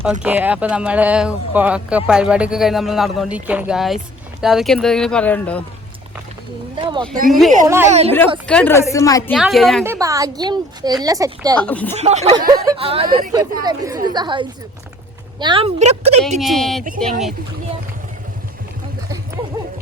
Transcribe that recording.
Okay, അപ്പൊ നമ്മുടെ പരിപാടിയൊക്കെ കഴിഞ്ഞ് നമ്മൾ നടന്നുകൊണ്ടിരിക്കുകയാണ് ഗായ്സ്. അതൊക്കെ എന്തെങ്കിലും പറയണ്ടോ? ഇവരൊക്കെ ഡ്രസ്സ് മാറ്റിയിരിക്കുക. ഭാഗ്യം എല്ലാം സെറ്റായി. സഹായിച്ചു. ഞാൻ ഇവരൊക്കെ തെറ്റിച്ചു. തെങ്ങ.